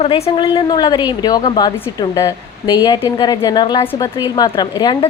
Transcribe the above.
പ്രദേശങ്ങളിൽ നിന്നുള്ളവരെയും രോഗം ബാധിച്ചിട്ടുണ്ട്. നെയ്യാറ്റിൻകര ജനറൽ ആശുപത്രിയിൽ മാത്രം 2